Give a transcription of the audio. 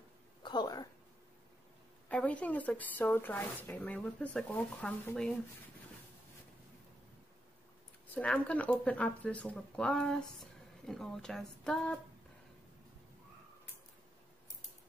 Color. Everything is like so dry today. My lip is like all crumbly. So now I'm gonna open up this lip gloss and All Jazzed Up.